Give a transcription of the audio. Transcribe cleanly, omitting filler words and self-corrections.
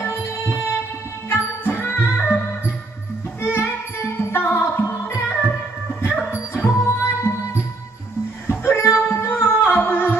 กำชับ และจึงตอบรับคำชวน เราก็เหมื